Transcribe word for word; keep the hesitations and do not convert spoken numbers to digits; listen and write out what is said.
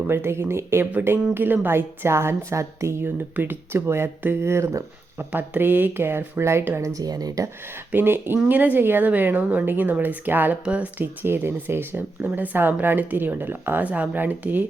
മ്പോഴത്തേക്കിന് എവിടെയെങ്കിലും by chance ആ തീ ഒന്ന് പിടിച്ചു പോയാൽ തീർന്നു. അപ്പം അത്രയും കെയർഫുള്ളായിട്ട് വേണം ചെയ്യാനായിട്ട്. പിന്നെ ഇങ്ങനെ ചെയ്യാതെ വേണമെന്നുണ്ടെങ്കിൽ നമ്മൾ ഈ സ്കാലപ്പ് സ്റ്റിച്ച് ചെയ്തതിന് ശേഷം നമ്മുടെ സാമ്പ്രാണിത്തിരി ഉണ്ടല്ലോ, ആ സാമ്പ്രാണിത്തിരി.